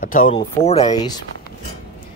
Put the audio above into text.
A total of 4 days.